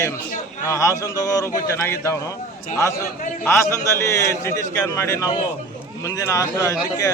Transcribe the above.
ಹಾಸನದ ಹೋಗೋವರೆಗೂ ಚೆನ್ನಾಗಿದ್ದ ಅವನು. ಹಾಸನದಲ್ಲಿ CT scan ಮಾಡಿ ನಾವು ಮುಂದಿನ ಇದಕ್ಕೆ.